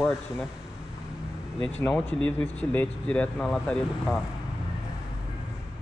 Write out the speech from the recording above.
Corte, né? A gente não utiliza o estilete direto na lataria do carro.